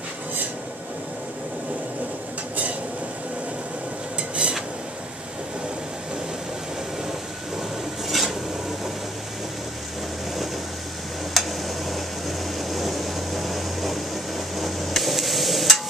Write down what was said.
(no speech)